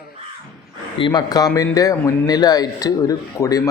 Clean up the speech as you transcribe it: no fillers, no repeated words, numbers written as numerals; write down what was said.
ഈ മക്കാമിന്റെ മുന്നിലായിട്ട് ഒരു.